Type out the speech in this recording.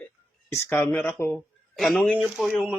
Scammer ako. Tanungin niyo po yung